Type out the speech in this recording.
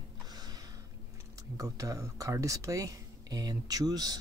Go to car display and choose.